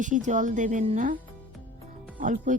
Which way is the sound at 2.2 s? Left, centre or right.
Right.